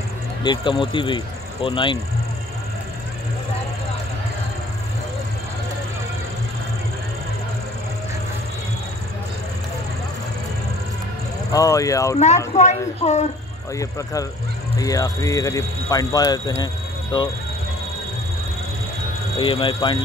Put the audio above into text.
Lead कम होती हुई 4-9। और ये आउट मार दिया है। और ये प्रखर, ये आखिरी अगर ये पॉइंट पा जाते हैं तो ये मैच पॉइंट।